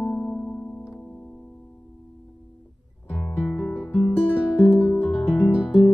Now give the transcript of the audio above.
(no speech)